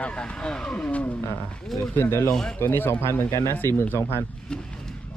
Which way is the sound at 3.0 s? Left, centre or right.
Left.